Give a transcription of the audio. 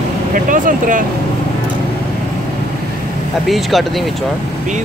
کھٹا سنترا۔ ایہہ بیج کڈھ دئیں وچوں۔ بیج۔